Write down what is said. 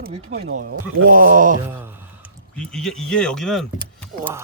왜 이렇게 많이 나와요? 와. 이게 여기는.